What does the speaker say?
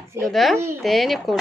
وده تاني كورس.